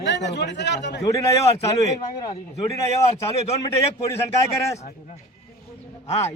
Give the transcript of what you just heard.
जोडीना व्यवहार चालू आहे, जोडीना व्यवहार चालू आहे. 2 मिनिटं, एक पोलिसन काय करस हा.